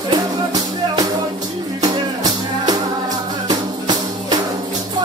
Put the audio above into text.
(no speech)